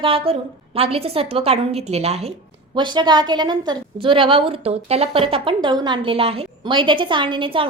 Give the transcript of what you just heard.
गाळा करून नागलीचं सत्व काढून घेतलेलं आहे. वस्त्रगाळा केल्यानंतर जो रवा उरतो त्याला परत आपण दळून आणलेला आहे. मैद्याच्या चाळणीने चाळून.